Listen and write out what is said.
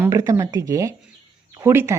ಅಮೃತಮತಿಗೆ ಹೊಡಿತಾನೆ.